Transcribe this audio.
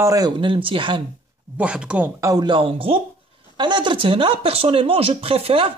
الامتحان بوحدكم أو لا en groupe. أنا درت هنا personnellement je préfère.